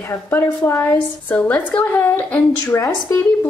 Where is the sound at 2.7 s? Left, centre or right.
Left.